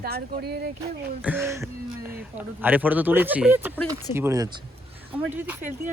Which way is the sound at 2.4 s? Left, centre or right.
Centre.